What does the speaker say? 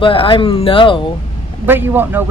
But I'm no. But you won't know.